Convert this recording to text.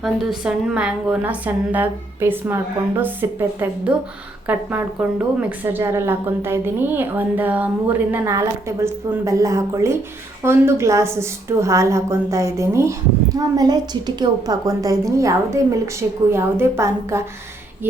ಒಂದು ಸಣ್ಣ ಮ್ಯಾಂಗೋನ ಸಣ್ಣದಾಗಿ ಪೇಸ್ಟ್ ಮಾಡಿಕೊಂಡು, ಸಿಪ್ಪೆ ತೆಗೆದು ಕಟ್ ಮಾಡಿಕೊಂಡು ಮಿಕ್ಸರ್ ಜಾರಲ್ಲಿ ಹಾಕ್ಕೊತಾ ಇದ್ದೀನಿ. ಒಂದು 3ರಿಂದ 4 ಟೇಬಲ್ ಸ್ಪೂನ್ ಬೆಲ್ಲ ಹಾಕ್ಕೊಳ್ಳಿ. ಒಂದು ಗ್ಲಾಸಷ್ಟು ಹಾಲು ಹಾಕ್ಕೊತಾ ಇದ್ದೀನಿ. ಆಮೇಲೆ ಚಿಟಿಕೆ ಉಪ್ಪು ಹಾಕ್ಕೊತಾ ಇದ್ದೀನಿ. ಯಾವುದೇ ಮಿಲ್ಕ್ ಶೇಕು, ಯಾವುದೇ ಪಾನಕ.